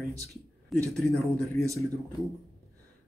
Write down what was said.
И эти три народа резали друг друга.